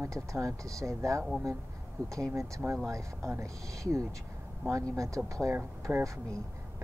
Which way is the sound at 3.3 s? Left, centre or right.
Right.